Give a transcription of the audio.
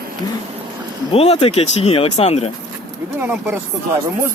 Було таке чи ні, Олександре? Людина нам перешкоджає. Ви можете.